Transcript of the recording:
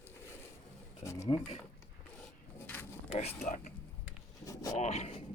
Так. Ось так. О.